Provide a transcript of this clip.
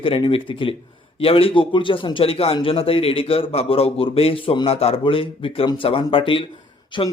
यांनी व्यक्त केली. यावेळी गोकुळच्या संचालिका अंजनाताई रेडेकर, बाबूराव गुरबे, सोमनाथ आरबोळे, विक्रम चव्हाण पाटील.